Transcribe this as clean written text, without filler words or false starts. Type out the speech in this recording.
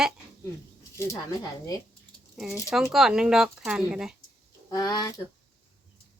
ซื้อถ่านมาใส่เลย เออสองก้อนหนึ่งดอกทานก็ได้ สุ